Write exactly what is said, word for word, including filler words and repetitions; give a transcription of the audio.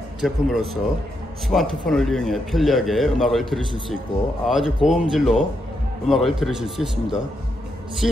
제품으로서 스마트폰을 이용해 편리하게 음악을 들으실 수 있고 아주 고음질로 음악을 들으실 수 있습니다.